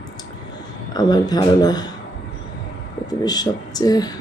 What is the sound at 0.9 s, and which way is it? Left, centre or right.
A man's voice, left.